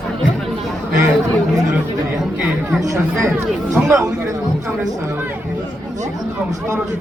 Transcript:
네, 국민 여러분들이 함께 이렇게 해주셨는데 정말 오는 길에 좀 걱정을 했어요. 그냥 조금씩 한두 방울씩 떨어지고.